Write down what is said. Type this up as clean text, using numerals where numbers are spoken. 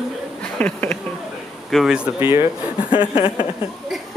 Good with the beer.